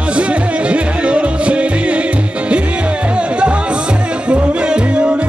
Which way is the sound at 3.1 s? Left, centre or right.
Right.